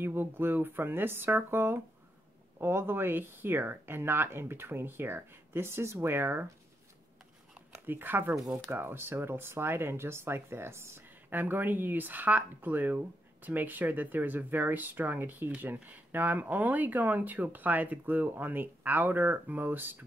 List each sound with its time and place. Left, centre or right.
0.0 s speech: right
7.8 s speech: right
11.2 s speech: right